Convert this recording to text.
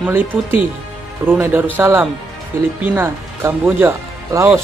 Meliputi Brunei Darussalam, Filipina, Kamboja, Laos,